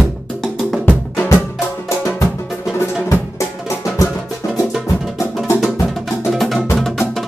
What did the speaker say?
(no speech)